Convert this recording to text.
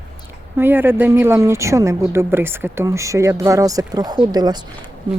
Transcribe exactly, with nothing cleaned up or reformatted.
Ну, я ридомілом нічого не буду бризкати, тому що я два рази проходилась. Ну,